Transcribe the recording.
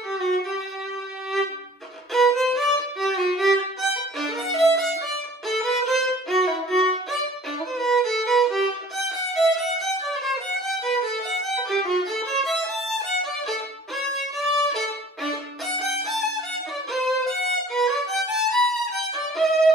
(no speech)